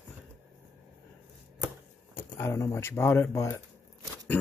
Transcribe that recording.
I don't know much about it, but